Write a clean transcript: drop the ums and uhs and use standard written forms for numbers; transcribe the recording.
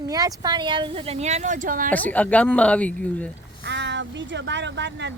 ન્યા જ પાણી આવેલું છે એટલે ન્યા નો જવાનું. આ ગામમાં આવી ગયું છે. આ બીજો બારોબારના.